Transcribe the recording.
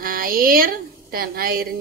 Air dan airnya.